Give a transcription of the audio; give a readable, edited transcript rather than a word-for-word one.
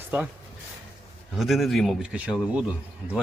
Години дві, мабуть, качали воду.